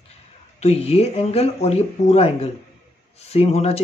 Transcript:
तो ये एंगल और ये पूरा एंगल सेम होना चाहिए।